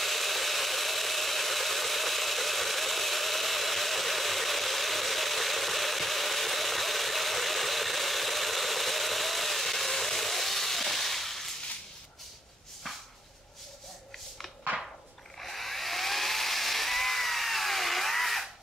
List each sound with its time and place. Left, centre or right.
0.0 s engine: centre
15.3 s hair dryer: centre